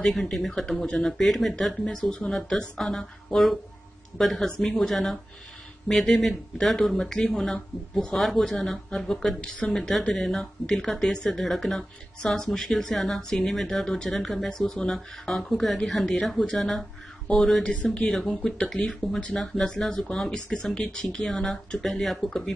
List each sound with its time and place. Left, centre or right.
0.0 s speech: centre
1.0 s speech: centre
1.9 s speech: centre
2.8 s speech: centre
20.7 s speech: left
21.2 s speech: centre